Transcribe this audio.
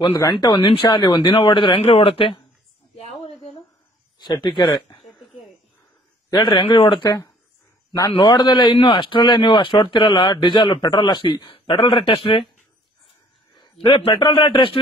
ಒಂದ್ ಗಂಟೆ ಒಂದ್ ನಿಮಿಷ ಅಲ್ಲಿ ಒಂದ್ ದಿನ ಓಡಿದ್ರೆ ಹೆಂಗ್ರಿ ಓಡುತ್ತೆ? ಶೆಟ್ಟಿಕೆರೆ ಹೇಳ್ರಿ, ಹೆಂಗ್ರಿ ಓಡುತ್ತೆ? ನಾನ್ ನೋಡ್ದಲ್ಲೇ ಇನ್ನು ಅಷ್ಟ್ರಲ್ಲೇ ನೀವು ಅಷ್ಟು ಓಡ್ತಿರಲ್ಲ. ಡೀಸೆಲ್ ಪೆಟ್ರೋಲ್ ಅಷ್ಟು, ಪೆಟ್ರೋಲ್ ರೇಟ್ ಎಷ್ಟ್ರಿ? ರೀ? ಪೆಟ್ರೋಲ್ ರೇಟ್ ಎಷ್ಟು?